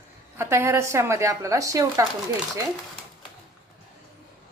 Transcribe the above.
आता ह्या रश्श्यामध्ये आपल्याला शेव टाकून घ्यायचे.